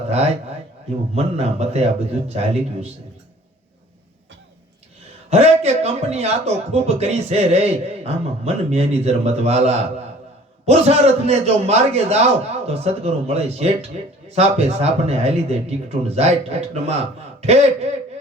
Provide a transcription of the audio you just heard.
થાય એવું મનના મતે આ બધું ચાલી રહ્યું છે. હરે કે કંપની આ તો ખૂબ કરી છે રે, આમાં મન મેનેજર મતવાલા. પુરુષાર્થને જો માર્ગે જાવ તો સદગુરુ મળે શેઠ, સાપે સાપને હાલી દે ટીકટુન જાય ઠેઠમાં ઠેઠ.